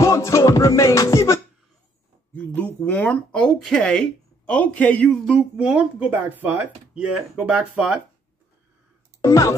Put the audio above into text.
Wonton remains. Even You lukewarm? Okay. Okay, you lukewarm. Go back 5. Yeah, go back 5. Mouth.